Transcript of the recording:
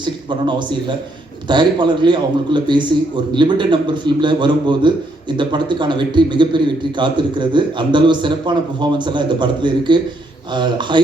பண்ணணும்னு அவசியம் இல்லை. தயாரிப்பாளர்களே அவங்களுக்குள்ள பேசி ஒரு லிமிட்டட் நம்பர் ஃபிலிமில் வரும்போது இந்த படத்துக்கான வெற்றி, மிகப்பெரிய வெற்றி காத்திருக்கிறது. அந்த அளவு சிறப்பான பெர்ஃபார்மன்ஸ் எல்லாம் இந்த படத்தில் இருக்குது. ஹை.